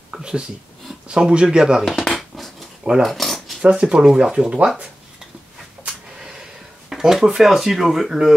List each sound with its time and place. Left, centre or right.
0.1 s speech: centre
1.9 s dishes: centre
3.0 s a sound: centre
3.6 s speech: centre
5.9 s a sound: centre
6.9 s speech: centre